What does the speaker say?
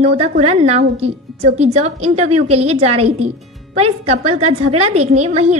नोदाकुरा नाहोकी, जो कि job interview के लिए जा रही थी, पर इस कपल का झगड़ा देखने वहीं।